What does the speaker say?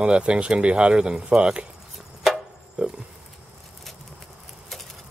That thing's gonna be hotter than fuck. Yep.